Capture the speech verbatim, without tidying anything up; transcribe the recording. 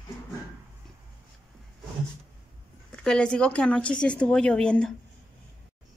Porque les digo que anoche sí estuvo lloviendo.